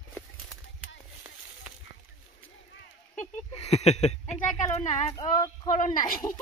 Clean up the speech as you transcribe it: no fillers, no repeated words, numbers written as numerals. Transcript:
Anh trai calo nà, corona.